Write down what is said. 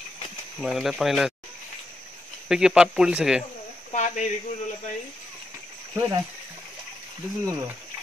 মাইনুলে পানী লৈ আছে। কি পাত পৰিল চাগে? পাত হেৰি কৰি ল'লে পাই। নাই। ডুবি গ'লো।